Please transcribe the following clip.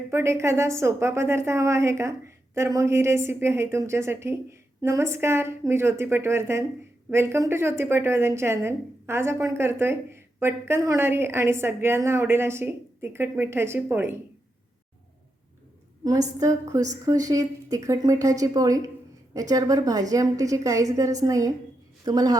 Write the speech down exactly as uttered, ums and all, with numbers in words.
झटपट एखादा सोपा पदार्थ हवा आहे का? तर मग ही रेसिपी आहे तुमच्यासाठी. नमस्कार, मी ज्योती Patwardhan. Welcome to Jyoti Patwardhan channel. आज आपण करतोय पटकन होणारी आणि सगळ्यांना आवडेल अशी तिखट मिठाची पोळी. मस्त खुसखुशीत तिखट मिठाची पोळी. याच्याबरोबर भाजी आमटीची काहीच गरज नाही आहे तुम्हाला.